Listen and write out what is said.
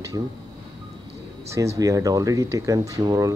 Him. Since we had already taken femoral